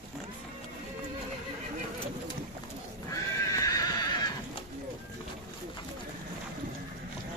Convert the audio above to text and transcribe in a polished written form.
(no speech)